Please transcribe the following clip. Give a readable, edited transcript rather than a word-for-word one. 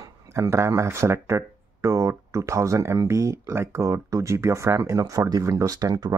And RAM I have selected to 2000 MB, like 2 GB of RAM, enough for the Windows 10 to run.